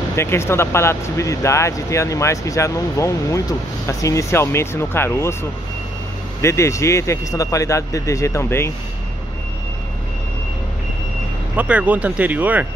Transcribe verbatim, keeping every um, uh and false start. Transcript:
Tem a questão da palatabilidade, tem animais que já não vão muito assim inicialmente no caroço. D D G, tem a questão da qualidade do D D G também. Uma pergunta anterior.